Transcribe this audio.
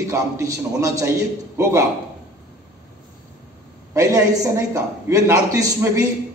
Competition होना चाहिए, होगा। पहले ऐसा नहीं था। Even north east में भी।